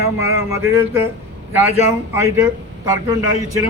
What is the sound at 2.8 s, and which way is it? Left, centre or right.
Speech, centre.